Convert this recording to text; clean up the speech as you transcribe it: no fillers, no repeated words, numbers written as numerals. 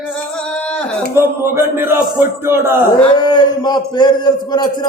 అవ్వ మొగన్నిరా పొట్టోడా. ఏయ్, మా పేరు తెలుసుకొని వచ్చిన.